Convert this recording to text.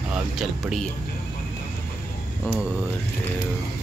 आग चल पड़ी है और।